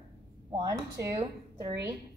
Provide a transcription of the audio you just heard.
1, 2, 3,